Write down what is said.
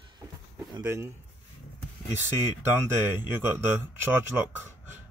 And then you see down there you got the charge lock.